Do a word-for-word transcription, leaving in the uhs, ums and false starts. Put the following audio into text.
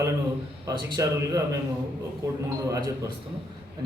వాళ్ళను శిక్షార్హులుగా మేము కోర్టు ముందు హాజరుపరుస్తాము.